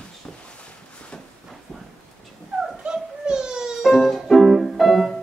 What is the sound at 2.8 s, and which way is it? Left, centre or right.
Music, centre.